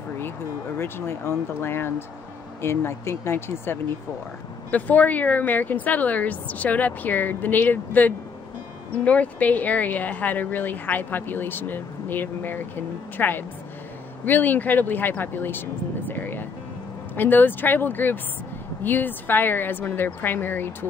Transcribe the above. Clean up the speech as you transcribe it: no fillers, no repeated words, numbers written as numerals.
Who originally owned the land in, I think, 1974. Before Euro-American settlers showed up here, the North Bay area had a really high population of Native American tribes, really incredibly high populations in this area. And those tribal groups used fire as one of their primary tools.